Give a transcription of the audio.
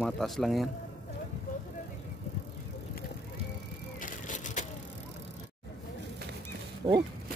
Mataas lang yan. Oh.